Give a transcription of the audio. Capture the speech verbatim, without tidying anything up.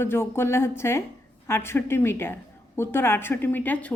যোগ করলে হচ্ছে আটষট্টি মিটার। উত্তর আটষট্টি মিটার।